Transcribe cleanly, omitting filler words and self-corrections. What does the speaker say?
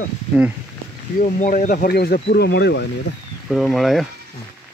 यो मोड यता फर्केपछि त पूर्व मोडै भयो नि यो त। पूर्व मोड यो।